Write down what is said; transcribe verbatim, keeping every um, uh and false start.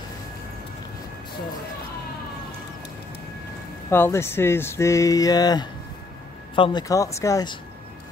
So, well, this is the uh, family courts, guys.